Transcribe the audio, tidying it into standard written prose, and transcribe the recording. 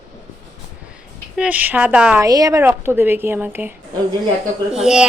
সাদা, এ আবার রক্ত দেবে কি আমাকে? এক করে।